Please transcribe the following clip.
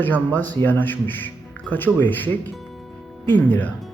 Cambaz yanaşmış. Kaça bu eşek? 1000 lira.